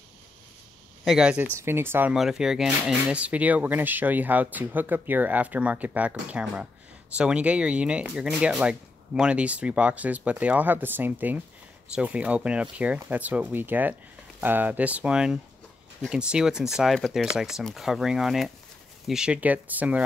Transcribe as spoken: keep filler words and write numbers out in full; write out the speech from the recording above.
Hey guys, it's Phoenix Automotive here again, and in this video we're gonna show you how to hook up your aftermarket backup camera. So when you get your unit, you're gonna get like one of these three boxes, but they all have the same thing. So if we open it up here, that's what we get. Uh, this one, you can see what's inside, but there's like some covering on it. You should get similar